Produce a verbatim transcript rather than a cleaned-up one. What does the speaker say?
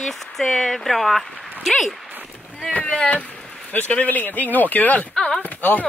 Eh, bra grej. Nu, eh, Nu ska vi väl ingenting, nu åker vi väl? Ja, Ja. Nu.